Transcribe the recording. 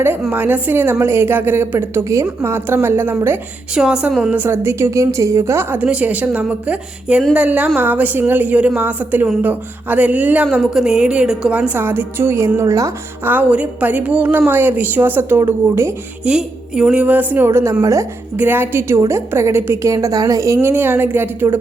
മനസ്സിനെ നമ്മൾ ഏകാഗ്രപ്പെടുത്തുകയും മാത്രമല്ല നമ്മുടെ ശ്വാസം ഒന്ന് ശ്രദ്ധിക്കുകയും ചെയ്യുക. അതിനുശേഷം നമുക്ക് എന്തെല്ലാം ആവശ്യങ്ങൾ ഈ ഒരു മാസത്തിലുണ്ടോ അതെല്ലാം നമുക്ക് നേടിയെടുക്കുവാൻ സാധിച്ചു എന്നുള്ള ആ ഒരു പരിപൂർണമായ വിശ്വാസത്തോടു കൂടി ഈ യൂണിവേഴ്സിനോട് നമ്മൾ ഗ്രാറ്റിറ്റ്യൂഡ് പ്രകടിപ്പിക്കേണ്ടതാണ്. എങ്ങനെയാണ് ഗ്രാറ്റിറ്റ്യൂഡ്?